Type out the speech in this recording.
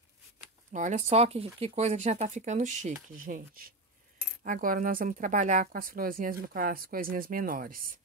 Olha só que coisa que já tá ficando chique, gente. Agora, nós vamos trabalhar com as florzinhas, com as coisinhas menores.